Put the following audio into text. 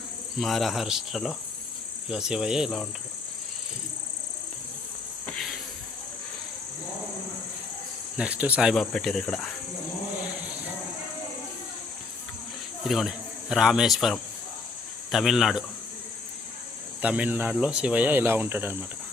మహారాష్ట్రలో ఇగో శివయ్య ఇలా ఉంటాడు. నెక్స్ట్ సాయిబాబా పెట్టారు ఇక్కడ. ఇదిగోండి రామేశ్వరం, తమిళనాడు. తమిళనాడులో శివయ్య ఇలా ఉంటాడు అనమాట.